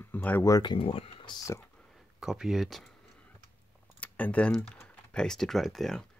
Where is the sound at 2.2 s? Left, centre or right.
Centre.